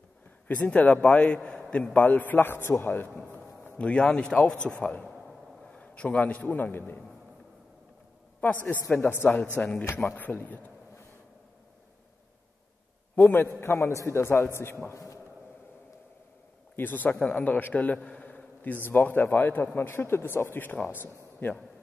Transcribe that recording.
Wir sind ja dabei, den Ball flach zu halten, nur ja nicht aufzufallen, schon gar nicht unangenehm. Was ist, wenn das Salz seinen Geschmack verliert? Womit kann man es wieder salzig machen? Jesus sagt an anderer Stelle, dieses Wort erweitert, man schüttet es auf die Straße. Ja.